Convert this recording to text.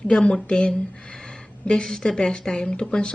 Gamutin. This is the best time to consult.